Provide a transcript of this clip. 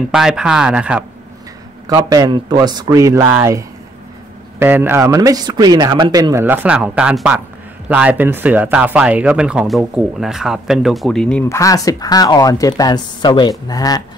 ป้ายผ้านะครับ ก็เป็นตัวสกรีนลาย เป็นมันไม่ใช่สกรีนนะครับ มันเป็นเหมือนลักษณะของการปักลายเป็นเสือตาไฟก็เป็นของโดกุนะครับ เป็นโดกุดีนิมผ้า 15 ออน Japan Suede นะฮะ